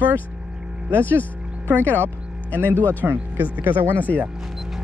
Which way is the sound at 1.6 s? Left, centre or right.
Right.